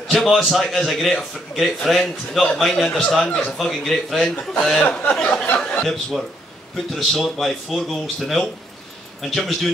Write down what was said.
Jim Hossack is a great, great friend. Not of mine, you understand, but he's a fucking great friend. Hibs were put to the sword by 4-0, and Jim was doing